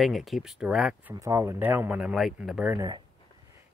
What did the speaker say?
It keeps the rack from falling down when I'm lighting the burner.